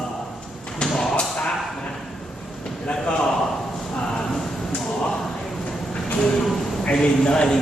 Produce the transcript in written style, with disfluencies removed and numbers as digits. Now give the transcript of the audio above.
คุณหมอตะนะ แล้วก็ หมอ ไอรินนะไอริน.